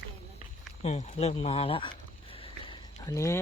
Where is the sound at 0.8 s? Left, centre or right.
Left.